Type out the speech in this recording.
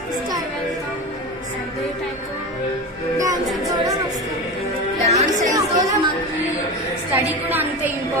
వెళ్తాం, డాన్స్ కూడా వస్తాం. డాన్స్ ఎంతో మాకు స్టడీ కూడా అంతే ఇంపార్టెంట్.